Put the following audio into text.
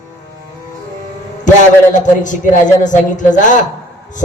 त्या वेळेला परीक्षिती राजानं सांगितलं, जा.